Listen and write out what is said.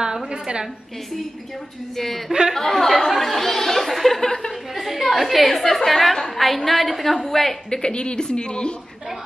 Pakai sekarang. Okay. Dia. Okay, so sekarang Aina dia tengah buat dekat diri dia sendiri.